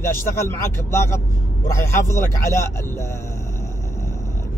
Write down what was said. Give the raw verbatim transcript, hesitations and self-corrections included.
إذا اشتغل معاك الضاغط وراح يحافظ لك على.